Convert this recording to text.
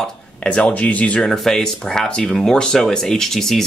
As LG's user interface, perhaps even more so as HTC's.